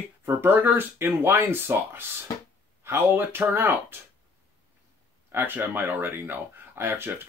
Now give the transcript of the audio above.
For burgers in wine sauce. How will it turn out? Actually, I might already know. I actually have to